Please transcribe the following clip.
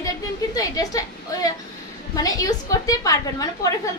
ঈদের দিন কিন্তু এই ড্রেসটা মানে ইউজ করতে পারবেন, মানে পরে ফেলতে।